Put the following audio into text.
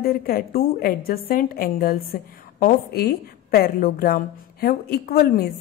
दे रखा है? Two adjacent angles of a parallelogram have equal.